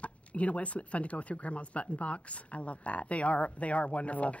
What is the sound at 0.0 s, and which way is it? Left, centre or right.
Speech, left.